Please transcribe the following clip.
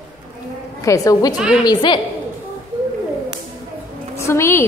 Okay, so which room is it? Sumi,